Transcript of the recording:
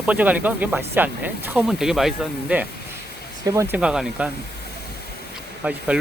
번째 가니까 그게 맛있지 않네. 처음은 되게 맛있었는데 세 번째가 가니까 맛이 별로.